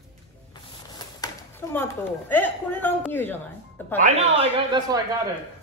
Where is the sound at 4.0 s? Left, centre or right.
Right.